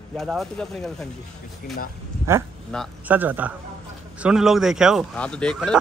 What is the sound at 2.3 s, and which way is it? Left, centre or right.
Speech, centre.